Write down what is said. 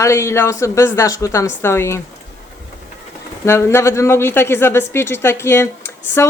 Ale ile osób bez daszku tam stoi. No, nawet by mogli takie zabezpieczyć, takie są.